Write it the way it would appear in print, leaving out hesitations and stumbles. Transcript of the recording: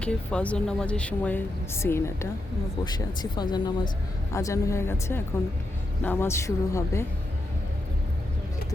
ফজর নামাজের সময় সিন এটা। আমরা বসে আছি, ফজর নামাজ আজান হয়ে গেছে, এখন নামাজ শুরু হবে। তো।